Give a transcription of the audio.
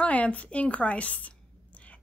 Triumph in Christ.